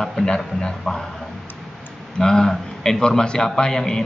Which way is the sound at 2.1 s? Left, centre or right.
Centre.